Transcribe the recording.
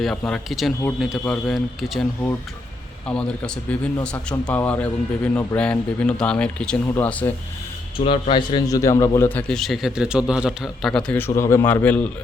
আপনারা kitchen hood নিতে পারবেন। কিচেন হুড আমাদের কাছে বিভিন্ন সাকশন পাওয়ার এবং বিভিন্ন ব্র্যান্ড, বিভিন্ন দামের কিচেন হুডও আছে। চুলার প্রাইস রেঞ্জ যদি আমরা বলে থাকি, সেক্ষেত্রে 14,000 টাকা থেকে শুরু হবে মার্বেল।